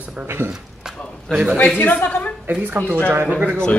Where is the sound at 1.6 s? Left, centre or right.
Left.